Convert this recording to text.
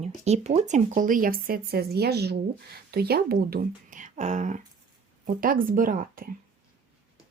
І потім, коли я все це зв'яжу, то я буду отак збирати.